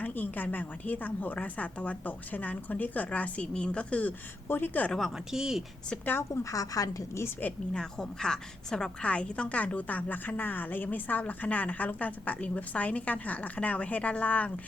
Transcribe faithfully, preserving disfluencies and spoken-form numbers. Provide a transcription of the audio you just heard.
อ้างอิงการแบ่งวันที่ตามโหราศาสตร์ตะวันตก ฉะนั้นคนที่เกิดราศีมีนก็คือ ผู้ที่เกิดระหว่างวันที่ สิบเก้า กุมภาพันธ์ถึง ยี่สิบเอ็ด มีนาคมค่ะสำหรับใครที่ต้องการดูตามลัคนาและยังไม่ทราบลัคนานะคะ ลูกตาลจะแปะลิงก์เว็บไซต์ในการหาลัคนาไว้ให้ด้านล่าง